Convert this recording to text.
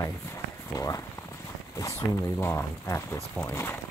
Life for extremely long at this point.